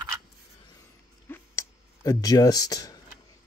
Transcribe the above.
Adjust.